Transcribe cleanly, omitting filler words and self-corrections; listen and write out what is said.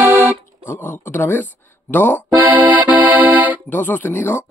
Otra vez. Do. Do sostenido.